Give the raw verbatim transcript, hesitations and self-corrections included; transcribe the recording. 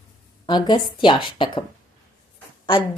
Agastyashtakam.